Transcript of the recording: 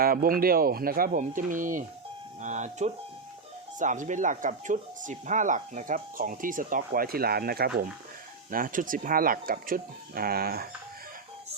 วงเดียวนะครับผมจะมี ชุด 31 หลักกับชุด 15 หลักนะครับของที่สต็อกไว้ที่ร้านนะครับผม นะชุด 15 หลักกับชุด